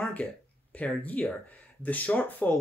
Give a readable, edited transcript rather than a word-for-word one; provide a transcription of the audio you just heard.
Target per year. The shortfall